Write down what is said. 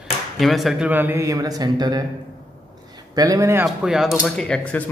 ये मैंने सर्कल बना लिया, ये मेरा सेंटर है। पहले मैंने आपको याद होगा कि एक्सिस।